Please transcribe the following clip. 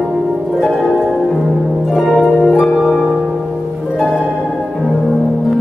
(no speech)